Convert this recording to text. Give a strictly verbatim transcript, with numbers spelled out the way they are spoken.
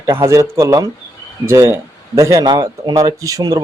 একটা হাজিরাত করলাম যে দেখেন ওনারা কি সুন্দর।